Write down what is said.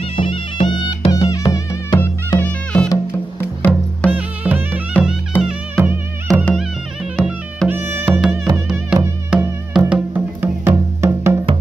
(no speech)